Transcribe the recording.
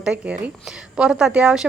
കയറി. പുറത്ത് അത്യാവശ്യം.